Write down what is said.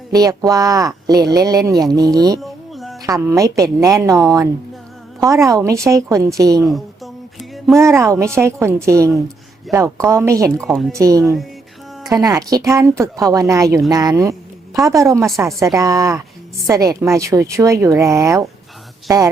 เรียกว่าเรียนเล่นๆอย่างนี้ ทำไม่เป็นแน่นอน เพราะเราไม่ใช่คนจริง เมื่อเราไม่ใช่คนจริง เราก็ไม่เห็นของจริง ขณะที่ท่านฝึกภาวนาอยู่นั้น พระบรมศาสดาเสด็จมาชูช่วยอยู่แล้ว แต่